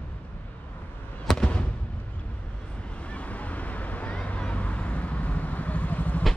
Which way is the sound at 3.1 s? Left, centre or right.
Left.